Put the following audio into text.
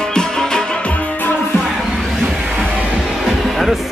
That is